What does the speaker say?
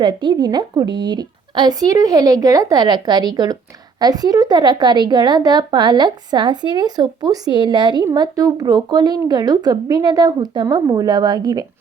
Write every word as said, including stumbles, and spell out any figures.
ಪ್ರತಿದಿನ ಕುಡಿಯಿರಿ. ಹಸಿರು ಎಲೆಗಳ ತರಕಾರಿಗಳು. ಹಸಿರು ತರಕಾರಿಗಳಾದ ಪಾಲಕ್, ಸಾಸಿವೆ ಸೊಪ್ಪು, ಸೆಲರಿ ಮತ್ತು ಬ್ರೊಕೊಲಿಗಳು ಕಬ್ಬಿಣದ ಉತ್ತಮ ಮೂಲವಾಗಿವೆ.